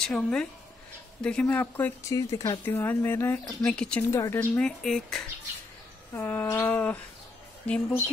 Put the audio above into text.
अच्छे होंगे। देखिए, मैं आपको एक चीज़ दिखाती हूँ। आज मैंने अपने किचन गार्डन में एक नींबू की।